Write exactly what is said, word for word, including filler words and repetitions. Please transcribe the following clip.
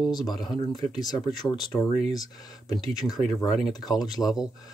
About a hundred fifty separate short stories. Been teaching creative writing at the college level.